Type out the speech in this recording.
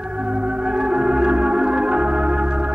(no speech)